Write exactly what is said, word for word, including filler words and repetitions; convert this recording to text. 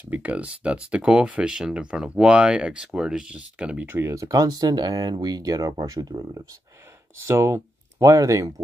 Because that's the coefficient in front of y, x squared is just gonna be treated as a constant, and we get our partial derivatives. So why are they important?